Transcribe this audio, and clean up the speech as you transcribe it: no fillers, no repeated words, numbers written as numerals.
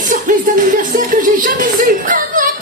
Surprise d'anniversaire que j'ai jamais eue. Bravo.